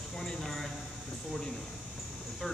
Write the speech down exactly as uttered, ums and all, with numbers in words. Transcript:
twenty-nine to forty-nine, or thirty.